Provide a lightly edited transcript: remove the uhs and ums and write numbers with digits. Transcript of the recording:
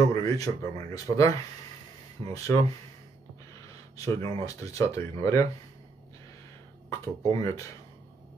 Добрый вечер, дамы и господа. Ну все, сегодня у нас 30 января. Кто помнит,